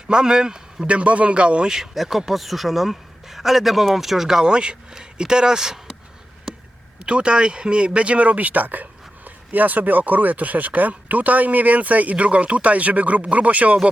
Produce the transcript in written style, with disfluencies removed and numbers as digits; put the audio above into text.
Mamy dębową gałąź, lekko podsuszoną, ale dębową wciąż gałąź. I teraz tutaj będziemy robić tak. Ja sobie okoruję troszeczkę. Tutaj mniej więcej i drugą tutaj, żeby grubo się było.